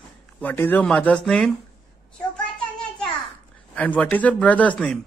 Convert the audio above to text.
What is your mother's name? Shobha Taneja. And what is your brother's name?